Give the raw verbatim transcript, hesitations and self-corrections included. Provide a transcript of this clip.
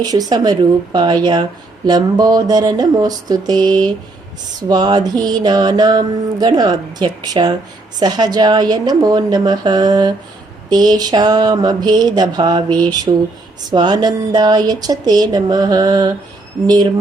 समरूपाय लम्बोदर नमोऽस्तु ते। स्वाधीनानां गणाध्यक्ष सहजाय नमो नमः। तेषामभेदभावेषु स्वानन्दाय च ते नमः। निर्।